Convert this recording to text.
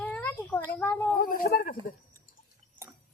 করে। সবার কাছে দে।